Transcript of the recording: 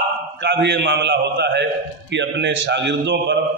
का भी ये मामला होता है कि अपने शागिर्दों पर।